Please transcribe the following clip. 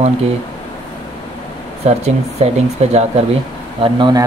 Phone की searching settings पे जाकर भी अननोन।